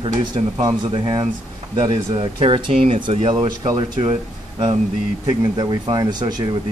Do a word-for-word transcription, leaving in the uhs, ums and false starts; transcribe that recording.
Produced in the palms of the hands. That is a keratin. It's a yellowish color to it. Um, the pigment that we find associated with the